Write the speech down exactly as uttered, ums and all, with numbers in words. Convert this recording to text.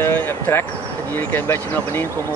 Op trek, die een beetje naar beneden komen.